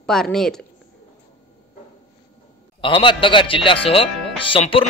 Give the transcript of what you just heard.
पारनेर. अहमदनगर जिल्ह्यासह संपूर्ण.